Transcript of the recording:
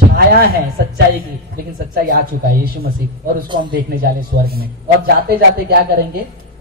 छाया है सच्चाई की, लेकिन सच्चाई आ चुका है यीशु मसीह, और उसको हम देखने जा रहे हैं स्वर्ग में। और जाते जाते क्या करेंगे?